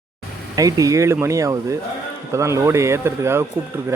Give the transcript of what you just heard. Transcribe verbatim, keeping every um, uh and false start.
Night ஏழு மணி ஆகுது. இப்போ தான் லோடு ஏற்றுறதுக்காக கூப்பிட்ருக்குறாங்க.